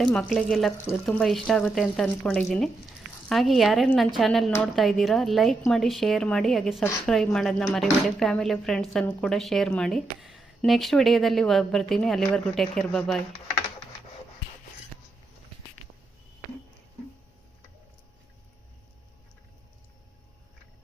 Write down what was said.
ಮಕ್ಕಳಿಗೆಲ್ಲ ತುಂಬ ಇಷ್ಟ ಆಗುತ್ತೆ ಅಂತ ಅಂದ್ಕೊಂಡಿದ್ದೀನಿ. ಹಾಗೆ ಯಾರ್ಯಾರು ನನ್ನ ಚಾನಲ್ ನೋಡ್ತಾ ಇದ್ದೀರಾ, ಲೈಕ್ ಮಾಡಿ, ಶೇರ್ ಮಾಡಿ, ಹಾಗೆ ಸಬ್ಸ್ಕ್ರೈಬ್ ಮಾಡೋದನ್ನ ಮರಿಬೇಡಿ. ಫ್ಯಾಮಿಲಿ ಫ್ರೆಂಡ್ಸನ್ನು ಕೂಡ ಶೇರ್ ಮಾಡಿ. ನೆಕ್ಸ್ಟ್ ವಿಡಿಯೋದಲ್ಲಿ ಬರ್ತೀನಿ. ಅಲ್ಲಿವರೆಗೂ take care, ಬಾಯ್.